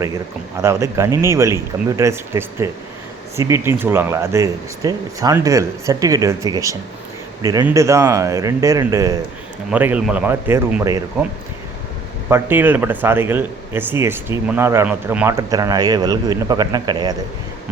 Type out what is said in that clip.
இருக்கும். அதாவது கணினி வழி கம்ப்யூட்டரைஸ்ட் டெஸ்ட்டு, சிபிடின்னு சொல்லுவாங்களே அது டெஸ்ட்டு, சான்றிதழ் சர்டிஃபிகேட் வெரிஃபிகேஷன், இப்படி ரெண்டு தான், ரெண்டே ரெண்டு முறைகள் மூலமாக தேர்வு முறை இருக்கும். பட்டியலிடப்பட்ட சாதிகள், எஸ்சி, எஸ்டி, முன்னாள் இராணுவத்தினர், மாற்றுத்திறனாளிகள் இவர்களுக்கு விண்ணப்ப கட்டணம் கிடையாது.